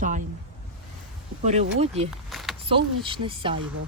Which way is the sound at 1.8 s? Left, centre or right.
Right.